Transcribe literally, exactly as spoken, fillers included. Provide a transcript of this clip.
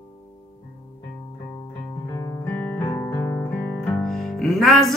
And as